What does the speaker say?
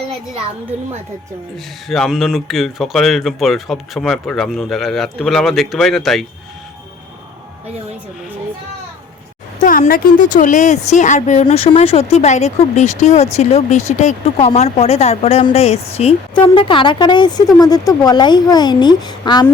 রামধনু মাথার চলে। রামধনুকে সকালে পরে সব সময় রামধনু দেখা যায়, রাত্রিবেলা আমরা দেখতে পাই না তাই। ওই যেমনই চলে এসেছে। তো আমরা কিন্তু চলে এসেছি। আর বেরোনোর সময় সত্যি বাইরে খুব বৃষ্টি হচ্ছিল, বৃষ্টিটা একটু কমার পরে তারপরে আমরা এসেছি। তো আমরা কারা কারা এসেছি তোমাদের তো বলাই হয়নি। আমি।